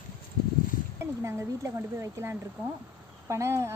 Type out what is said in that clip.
இன்றைக்கி நாங்கள் வீட்டில் கொண்டு போய் வைக்கலான் இருக்கோம். பனை.